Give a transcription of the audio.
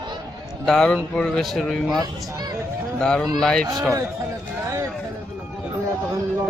দারুণ পরিবেশে রুই মাছ, দারুণ লাইভ শট।